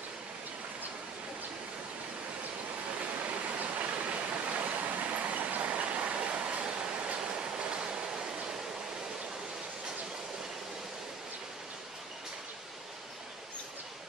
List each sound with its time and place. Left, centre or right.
3.5 s waterfall: right
5.7 s train: right
7.2 s a sound: right